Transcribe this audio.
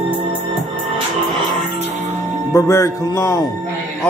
Burberry Cologne.